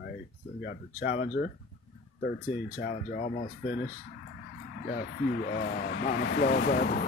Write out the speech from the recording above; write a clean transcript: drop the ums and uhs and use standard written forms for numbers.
All right, so we got the Challenger, 13 Challenger, almost finished. Got a few minor flaws I have to